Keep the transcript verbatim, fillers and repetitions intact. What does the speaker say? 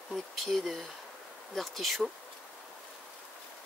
Des pieds d'artichaut.